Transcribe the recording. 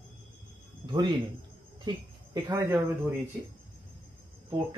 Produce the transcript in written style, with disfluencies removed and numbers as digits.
ধরিয়ে নিন, ঠিক এখানে যেভাবে ধরিয়েছি।